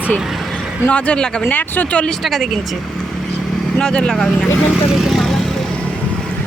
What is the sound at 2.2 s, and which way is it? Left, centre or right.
Speech, centre.